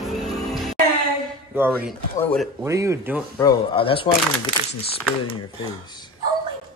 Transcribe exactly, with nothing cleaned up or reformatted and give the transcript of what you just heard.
You already. What, what, what are you doing, bro? Uh, that's why I'm gonna get this and spit it in your face. Oh my.